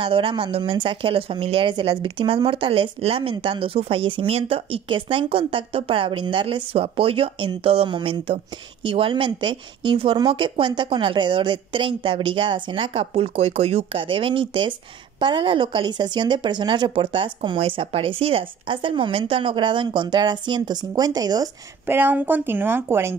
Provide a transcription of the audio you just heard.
Mandó un mensaje a los familiares de las víctimas mortales lamentando su fallecimiento y que está en contacto para brindarles su apoyo en todo momento. Igualmente, informó que cuenta con alrededor de 30 brigadas en Acapulco y Coyuca de Benítez para la localización de personas reportadas como desaparecidas. Hasta el momento han logrado encontrar a 152, pero aún continúan